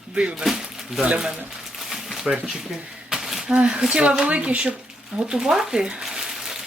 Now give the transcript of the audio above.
Дивне для мене. Перчики. Хотіла великі, щоб готувати.